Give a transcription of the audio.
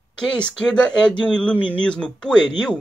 Que a esquerda é de um iluminismo pueril?